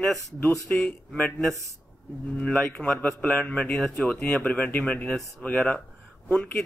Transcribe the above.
दूसरी maintenance like हमारे पास plan maintenance जो होती है, प्रिवेंटिव मेंटेनेंस वगैरह, उनकी।